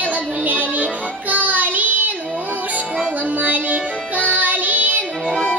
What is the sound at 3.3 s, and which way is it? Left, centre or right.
Music, right.